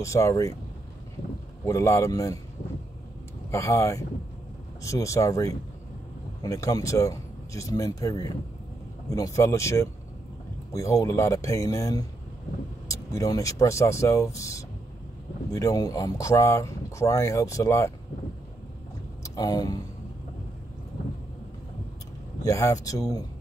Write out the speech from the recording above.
Suicide rate with a lot of men. A high suicide rate when it comes to just men, period. We don't fellowship. We hold a lot of pain in. We don't express ourselves. We don't cry. Crying helps a lot. You have to.